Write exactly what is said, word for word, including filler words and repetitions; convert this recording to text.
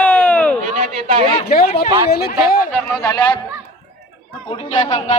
देण्यात येत आहे. खेळ बापू, वेलीत पाच मिनिटात खेळ. हजर न झाल्यास पुढच्या संघाला.